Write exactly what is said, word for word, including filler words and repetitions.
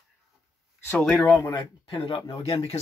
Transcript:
So later on when I pin it up, now again, because